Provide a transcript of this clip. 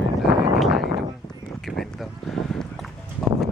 Kleidung und Gewänder. Auch.